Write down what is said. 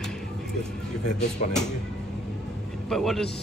You've had this one, haven't you? But what is